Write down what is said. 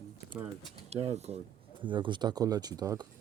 Tak, jakoś. Jakoś tak leci, tak?